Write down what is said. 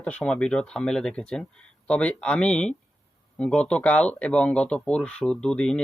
সময় ভিডিও থাম্বনেলে দেখেছেন। তবে আমি গতকাল এবং গত পরশু দুদিন।